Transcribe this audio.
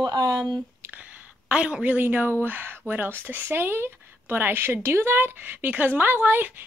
I don't really know what else to say, but I should do that because my life